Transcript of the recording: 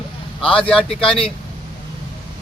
आज या ठिकाणी.